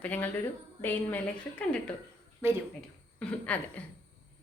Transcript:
അപ്പോൾ ഞങ്ങളുടെ ഒരു day in my life കണ്ടിട്ടു വരൂ. വരൂ. അതെ.